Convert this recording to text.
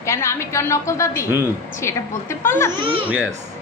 কেন আমি কেন নকল দাদি? হুম। সেটা বলতে পারলা তুমি? ইয়েস।